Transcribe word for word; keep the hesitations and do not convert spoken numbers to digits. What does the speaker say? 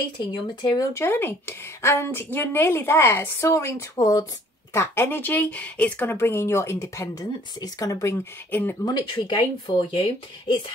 Your material journey, and you're nearly there, soaring towards that energy. It's going to bring in your independence. It's going to bring in monetary gain for you. It's